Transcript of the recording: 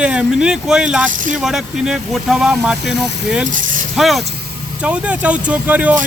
એમની કોઈ લાગતી વળગતીને ગોઠવવા માટેનો ખેલ થયો છે. 14 14 છોકરીઓ.